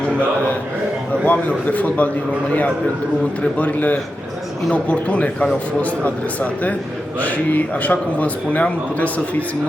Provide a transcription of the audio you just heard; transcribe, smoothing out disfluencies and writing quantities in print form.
Numele oamenilor de fotbal din România pentru întrebările inoportune care au fost adresate și, așa cum vă spuneam, puteți să fiți